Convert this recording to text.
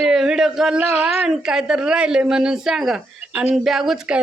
Video call लावा आणि काय तर राहिले म्हणून सांगा आणि बॅग उचकाय.